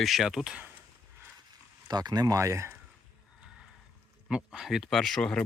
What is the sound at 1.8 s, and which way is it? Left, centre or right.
Speech, right.